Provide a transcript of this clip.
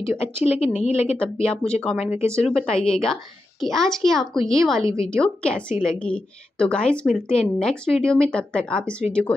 Video अच्छी लगे नहीं लगे तब भी आप मुझे कमेंट करके ज़रूर बताइएगा कि आज की आपको ये वाली वीडियो कैसी लगी। तो गाइस मिलते हैं नेक्स्ट वीडियो में, तब तक आप इस वीडियो को।